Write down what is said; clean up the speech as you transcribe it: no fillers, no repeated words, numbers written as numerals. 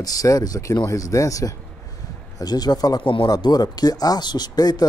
De Séries aqui numa residência. A gente vai falar com a moradora porque há suspeita.